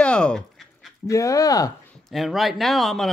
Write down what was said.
Yeah. And right now I'm going